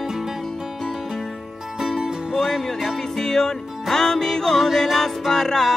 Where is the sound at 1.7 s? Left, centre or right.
Centre.